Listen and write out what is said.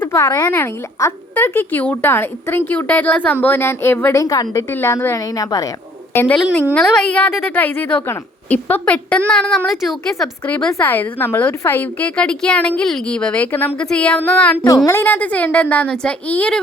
പറയാനാണെങ്കിൽ അത്രയ്ക്ക് ക്യൂട്ടാണ്. ഇത്രയും ക്യൂട്ടായിട്ടുള്ള സംഭവം ഞാൻ എവിടെയും കണ്ടിട്ടില്ല എന്ന് വേണമെങ്കിൽ ഞാൻ പറയാം. എന്തായാലും നിങ്ങൾ വൈകാതെ ഇത് ട്രൈ ചെയ്ത് നോക്കണം. ഇപ്പൊ പെട്ടെന്നാണ് നമ്മൾ 2K subscribers ആയത്. നമ്മളൊരു 5K അടിക്കുകയാണെങ്കിൽ ഗീവ് അവേ ഒക്കെ നമുക്ക് ചെയ്യാവുന്നതാണ്. നിങ്ങളിതിനകത്ത് ചെയ്യേണ്ടത് എന്താണെന്ന് വെച്ചാൽ ഈ ഒരു